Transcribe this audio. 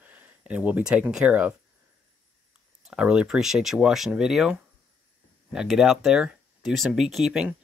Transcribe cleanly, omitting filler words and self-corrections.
and it will be taken care of. I really appreciate you watching the video. Now get out there, do some beekeeping.